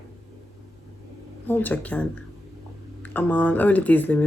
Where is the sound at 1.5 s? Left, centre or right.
Centre.